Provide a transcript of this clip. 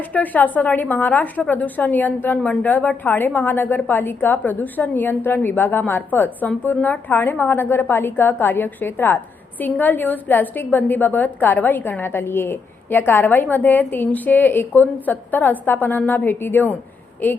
महाराष्ट्र शासन आणि महाराष्ट्र प्रदूषण नियंत्रण मंडळ व ठाणे महानगरपालिका प्रदूषण नियंत्रण विभागामार्फत संपूर्ण ठाणे महानगरपालिका कार्यक्षेत्रात single use plastic बंदीबाबत कारवाई करण्यात आली आहे. या कारवाईमध्ये 369 आस्थापनांना भेटी देऊन एक